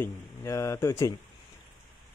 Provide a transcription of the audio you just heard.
Tự chỉnh.